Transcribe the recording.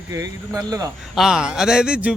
ഇത് നല്ലതാ. അതായത്.